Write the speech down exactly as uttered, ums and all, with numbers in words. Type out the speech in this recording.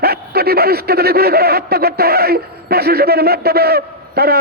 এক কোটি মানুষকে যদি গুলি করে হত্যা করতে হয় প্রশাসনের মাধ্যমে, তারা।